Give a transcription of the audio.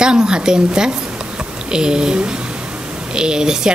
Estamos atentas. Decía.